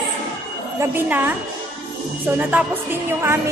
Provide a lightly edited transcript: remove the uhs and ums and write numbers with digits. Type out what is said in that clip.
Gabi na. So natapos din yung aming